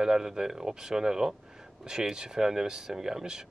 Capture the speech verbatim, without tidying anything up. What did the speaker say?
De opsiyonel o. Şehir içi frenleme sistemi gelmiş.